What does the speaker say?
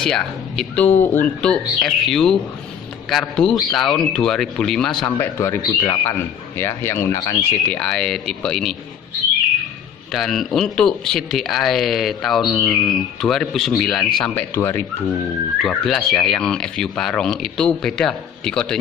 Itu untuk FU karbu tahun 2005 sampai 2008 ya, yang menggunakan CDI tipe ini. Dan untuk CDI tahun 2009 sampai 2012 ya, yang FU Barong itu beda di kodenya.